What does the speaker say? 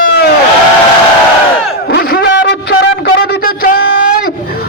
হুঁশিয়ার উচ্চারণ করে দিতে চাই।